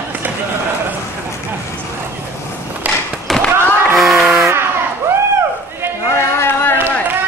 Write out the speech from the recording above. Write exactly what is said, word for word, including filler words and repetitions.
やばいやばいやばいやばい。